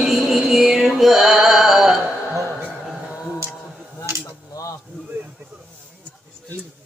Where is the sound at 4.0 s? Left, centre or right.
Left.